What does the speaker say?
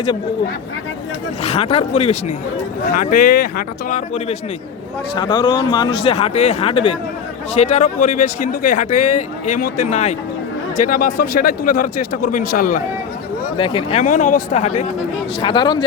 যে হাঁটার পরিবেশ নেই, হাটে হাঁটা চলার পরিবেশ নেই। সাধারণ মানুষ যে হাটে হাঁটবে সেটারও পরিবেশ কিন্তু এই হাটে এ মুহূর্তে নাই। যেটা বাস্তব সেটাই তুলে ধরার চেষ্টা করবো ইনশাল্লাহ। দেখেন এমন অবস্থা হাটে, সাধারণ।